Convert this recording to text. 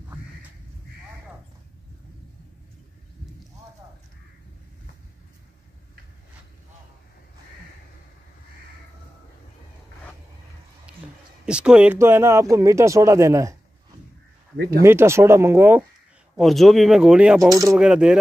इसको एक तो है ना आपको मीठा सोडा देना है, मीठा सोडा मंगवाओ, और जो भी मैं गोलियां पाउडर वगैरह दे रहा।